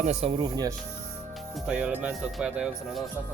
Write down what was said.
Są również tutaj elementy odpowiadające na